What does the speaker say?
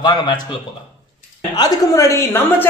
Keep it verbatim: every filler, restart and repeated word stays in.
வாங்க மேட்ச்குள்ள போகலாம். அதுக்கு முன்னாடி நம்ம.